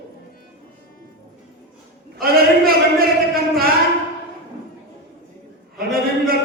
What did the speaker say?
ಅದರಿಂದ ಬಂದಿರತಕ್ಕಂಥ ಹಣದಿಂದ.